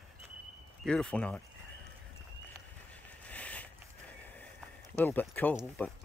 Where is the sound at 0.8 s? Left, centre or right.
Centre.